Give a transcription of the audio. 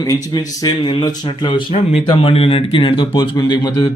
ఇంచుమించు సేమ్ నిన్న వచ్చినట్లు వచ్చిన మిగతా మండీలన్నిటికీ నేటితో పోల్చుకుని దిగుమతి.